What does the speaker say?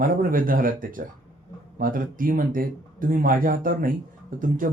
मला पण वेदना झाल्यात त्याच्या. मात्र ती म्हणते, तुम्ही माझ्या हातावर नाही तर तुमच्या.